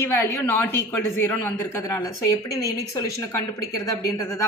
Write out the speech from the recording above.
Value not equal to 0ன்னு வந்திருக்கிறதுனால. So எப்படி இந்த unique சொல்யூஷனை கண்டுபிடிக்கிறது அப்படின்றத தான்.